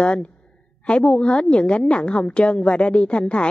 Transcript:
Hãy buông hết những gánh nặng hồng trần và ra đi thanh thản.